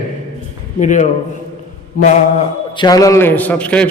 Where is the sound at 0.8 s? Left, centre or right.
Left.